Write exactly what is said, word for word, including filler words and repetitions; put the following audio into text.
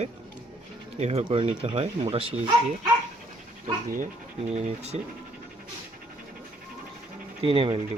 এভাবে করে নিতে হয় মোটা সিরিঞ্জ দিয়ে। তো দিয়ে নিয়ে নিচ্ছি তিন এম এল।